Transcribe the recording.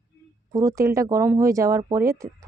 পুরো তেলটা গরম হয়ে যাওয়ার পরে।